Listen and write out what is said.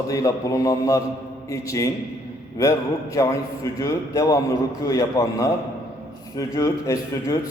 Maksadıyla bulunanlar için ve rükâ sücud, devamlı rükû yapanlar, sücud, es-sücud.